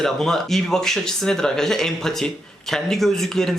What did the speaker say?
Buna iyi bir bakış açısı nedir arkadaşlar? Empati. Kendi gözlüklerinizle